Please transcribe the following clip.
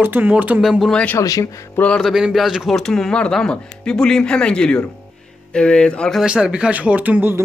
Hortum mortum ben bulmaya çalışayım. Buralarda benim birazcık hortumum vardı ama bir bulayım, hemen geliyorum. Evet arkadaşlar, birkaç hortum buldum.